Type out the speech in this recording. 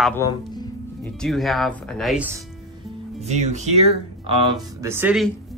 Problem. You do have a nice view here of the city.